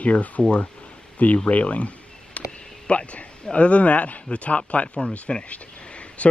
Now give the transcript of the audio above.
Here for the railing. But other than that, the top platform is finished. So